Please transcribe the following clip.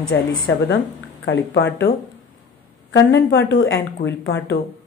Panchali Shapatham, Kalippattu, Kannanpattu and Kuyilpattu.